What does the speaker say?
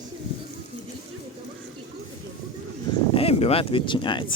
І бювет відчиняється.